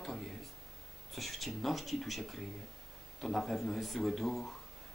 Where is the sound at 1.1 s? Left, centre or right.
Centre.